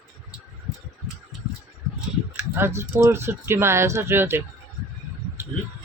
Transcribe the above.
आज फुल सुट्टी माझ्यासाठी होते. हम्म?